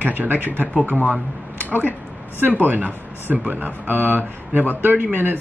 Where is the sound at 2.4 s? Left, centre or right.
Right.